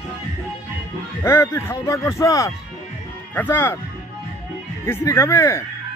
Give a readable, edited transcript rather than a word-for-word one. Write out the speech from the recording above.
এ তুই খাওয়া দাওয়া করছস? খাচ্ছস? খিচড়ি খাবে?